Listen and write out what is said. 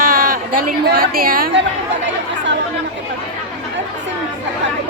Galing mo, ate, ha. Pero kung baga yung asawa mo nakipag, ano kasi sabi.